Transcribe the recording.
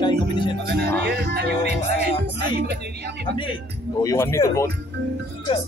Competition. So you want me to vote?